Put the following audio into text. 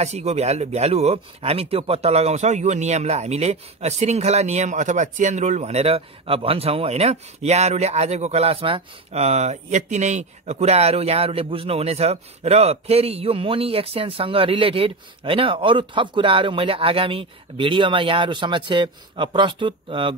राशिको value हो, हामी त्यो पत्ता लगाउँछौँ। यो नियमलाई हामीले श्रृङ्खला नियम अथवा चेन रुल भनेर भन्छौँ, हैन। यहाँहरूले आजको क्लासमा यति नै कुराहरू यहाँहरूले बुझ्नुहुनेछ र फेरि यो मनी एक्सचेन्जसँग रिलेटेड, हैन, अरू थप कुराहरू मैले आगामी भिडियोमा यहाँहरू समक्ष प्रस्तुत।